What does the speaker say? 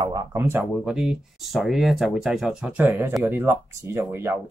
啊，咁就會嗰啲水咧就會製作出嚟咧，就嗰啲粒子就會幼。